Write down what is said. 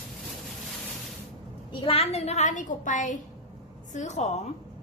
อีกร้านหนึ่งนะคะ นี่กบไปซื้อของ